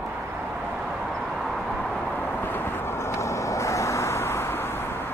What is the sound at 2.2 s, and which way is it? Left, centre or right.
Vehicle, left.